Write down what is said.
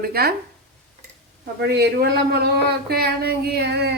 കൊടുക്കാം. അപ്പോൾ എരിവുള്ള മുളകൊക്കെ ആണെങ്കിൽ അത്.